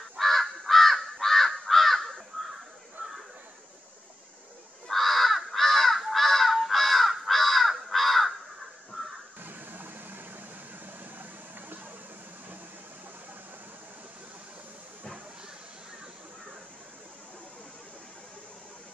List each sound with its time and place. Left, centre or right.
0.2 s crow: centre
4.8 s crow: centre
9.0 s music: centre
9.4 s a sound: right